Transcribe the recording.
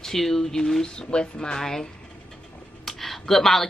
To use with my Good Molecules.